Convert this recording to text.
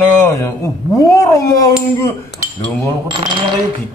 Wah, romo lho, mau ketemunya kayak gitu.